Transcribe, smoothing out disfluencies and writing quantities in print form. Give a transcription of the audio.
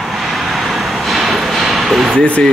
This